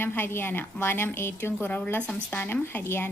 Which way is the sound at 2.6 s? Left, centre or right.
Left.